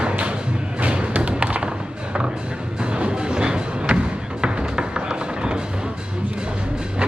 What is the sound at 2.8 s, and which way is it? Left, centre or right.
Music, right.